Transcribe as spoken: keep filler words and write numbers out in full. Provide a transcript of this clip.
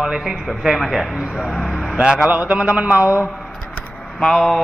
Leasing juga bisa ya, Mas, ya? Bisa. Nah, kalau teman-teman mau mau.